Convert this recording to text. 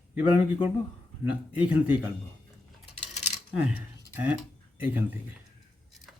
এবার আমি কি করব না, এইখান থেকে কাটবো। হ্যাঁ, এইখান থেকে।